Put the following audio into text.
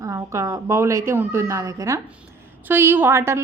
ఒక బౌల్ అయితే ఉంటుంది నా దగ్గర. సో ఈ వాటర్లో.